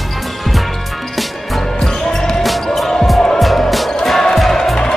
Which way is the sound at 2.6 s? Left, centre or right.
Centre.